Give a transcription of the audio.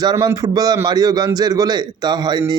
German footballer Mario গঞ্জের গোলে তা হয়নি।